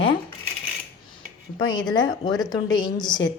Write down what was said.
இப்போ இதில் ஒரு துண்டு இஞ்சி சேர்த்து.